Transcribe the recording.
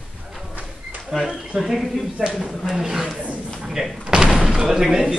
All right, so take a few seconds to plan your again. Okay. So they're taking a few.